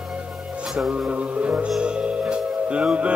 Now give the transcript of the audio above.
So hush, little.